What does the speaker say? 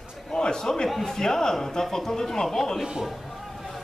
Pô, é só me confiar, tá faltando uma bola ali, pô.